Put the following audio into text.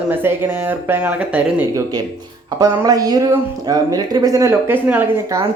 Message അയക്കണ റിപ്ലൈകളൊക്കെ തരുന്നതായിരിക്കും. Okay, അപ്പോൾ നമ്മളെ ഈ ഒരു മിലിറ്ററി ബേസിന്റെ ലൊക്കേഷനുകളൊക്കെ ഞാൻ കാണിച്ചു.